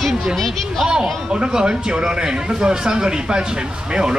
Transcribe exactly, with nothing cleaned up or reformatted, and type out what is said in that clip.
哦哦，那个很久了呢，那个三个礼拜前没有了。